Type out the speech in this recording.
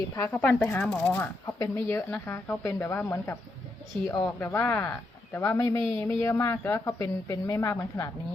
พาเขาปั้นไปหาหมออ่ะเขาเป็นไม่เยอะนะคะเขาเป็นแบบว่าเหมือนกับฉี่ออกแต่ว่าไม่เยอะมากแต่ว่าเขาเป็นไม่มากเหมือนขนาดนี้